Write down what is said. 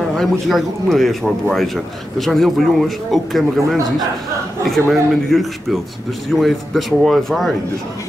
Hij moet zich eigenlijk ook maar eerst maar bewijzen. Er zijn heel veel jongens, ook Cameron Menzies. Ik heb met hem in de jeugd gespeeld. Dus die jongen heeft best wel wat ervaring. Dus.